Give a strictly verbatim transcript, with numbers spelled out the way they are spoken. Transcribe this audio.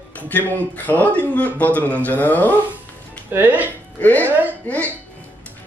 ポケモンカーディングバトルなんじゃな。えいえいえい。